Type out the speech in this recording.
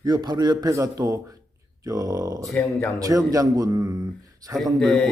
이 바로 옆에가 또 저 최영 장군. 최영 장군 사당도 있고.